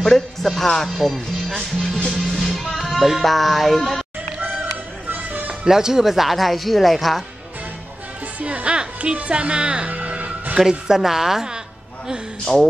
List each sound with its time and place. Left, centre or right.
0.0 s speech: centre
2.3 s music: centre
5.7 s speech: centre
8.4 s speech: right
9.9 s music: right
10.6 s a woman's voice: centre
12.5 s speech: centre